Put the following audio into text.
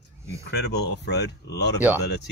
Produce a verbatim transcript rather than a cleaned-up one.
Incredible off-road, a lot of Yeah. ability.